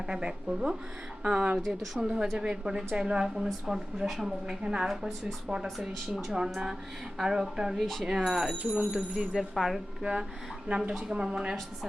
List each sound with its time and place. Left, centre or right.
0.0 s speech: right
1.6 s a woman's voice: centre
2.0 s a woman's voice: centre
4.6 s speech: right
5.6 s a woman's voice: centre
6.3 s a woman's voice: centre
7.8 s a woman's voice: centre
8.0 s a woman's voice: centre
8.8 s speech: right
9.4 s a woman's voice: centre
10.0 s speech: right
10.7 s speech: right
11.1 s speech: centre